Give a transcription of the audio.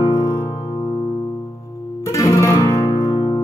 (no speech)